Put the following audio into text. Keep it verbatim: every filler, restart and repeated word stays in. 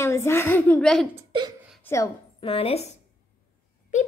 Is one hundred. So minus. Beep.